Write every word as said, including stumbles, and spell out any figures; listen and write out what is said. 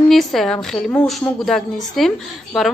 Нестаям хеле, мо шумо гудак нестем. Барои.